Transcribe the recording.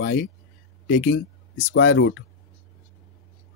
By taking square root.